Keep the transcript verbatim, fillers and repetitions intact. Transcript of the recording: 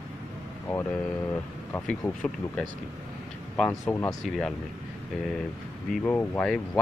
और काफ़ी खूबसूरत लुक है इसकी, पाँच सौ उनासी रियाल में। Vivo Y.